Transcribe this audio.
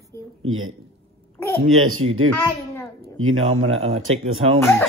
You. Yeah. Yes, you do. I already know you. You know I'm going to take this home and